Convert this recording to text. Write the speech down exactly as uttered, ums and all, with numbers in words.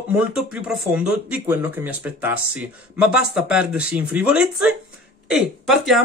Molto più profondo di quello che mi aspettassi. Ma basta perdersi in frivolezze e partiamo.